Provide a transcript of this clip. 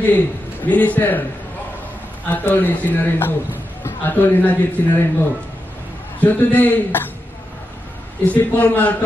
Minister Attorney Sinarimbo, Attorney Najib Sinarimbo. So today is the formal.